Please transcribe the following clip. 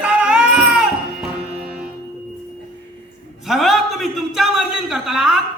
सगळं तुम्ही तुमच्या मर्जीन करताला.